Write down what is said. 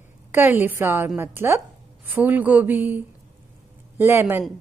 Curly flower मतलब फूल गोभी। Lemon.